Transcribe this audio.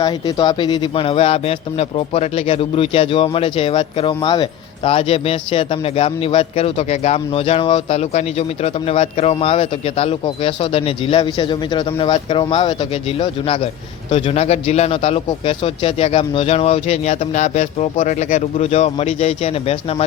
માહિતી તો આપી દીધી, પણ હવે આ ભેંસ તમને પ્રોપર એટલે કે રૂબરૂ ક્યાં જોવા મળે છે એ વાત કરવામાં આવે તો આ જે ભેંસ છે, તમને ગામની વાત કરું તો કે ગામ નોજાણવાવ, તાલુકાની જો મિત્રો તમને વાત કરવામાં આવે તો કે તાલુકો કેશોદ અને જિલ્લા વિશે જો મિત્રો તમને વાત કરવામાં આવે તો કે જિલ્લો જુનાગઢ. તો જુનાગઢ જિલ્લાનો તાલુકો કેશોદ છે, ત્યાં ગામ નોજાણવાવ છે, ત્યાં તમને આ ભેંસ પ્રોપર એટલે કે રૂબરૂ જોવા મળી જાય છે. અને ભેંસના